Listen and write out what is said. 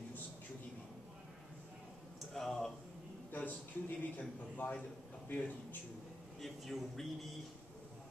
Use QDB? Does QDB can provide the ability to? If you really